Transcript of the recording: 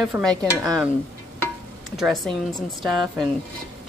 For making dressings and stuff and